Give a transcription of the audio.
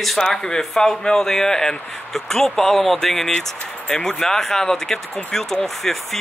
Vaker weer foutmeldingen en er kloppen allemaal dingen niet. En je moet nagaan dat ik heb de computer ongeveer